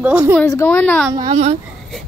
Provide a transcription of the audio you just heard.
What's going on, Mama?